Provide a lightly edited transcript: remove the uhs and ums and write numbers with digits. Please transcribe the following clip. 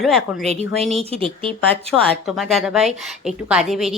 এখন রেডি হয়ে নিয়েছি, দেখতেই পাচ্ছ। আর তোমার দাদাভাই একটু কাজে বেরিয়ে।